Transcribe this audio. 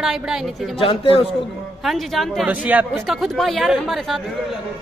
लड़ाई बड़ाई नहीं थी। जानते हैं उसको? हाँ जी, जानते हैं। उसका खुद भाई यार हमारे साथ।